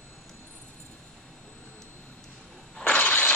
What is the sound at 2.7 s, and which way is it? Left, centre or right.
Mechanisms, left.